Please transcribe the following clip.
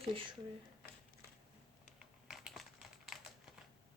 Ki şuraya.